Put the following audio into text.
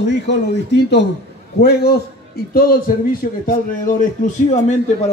Dijo los distintos juegos y todo el servicio que está alrededor, exclusivamente para